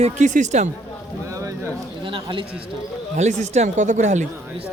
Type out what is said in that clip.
কি সিস্টেম? হালি সিস্টেম। কত করে হালি?